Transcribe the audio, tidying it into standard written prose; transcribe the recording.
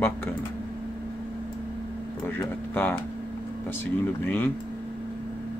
Bacana. O projeto tá seguindo bem.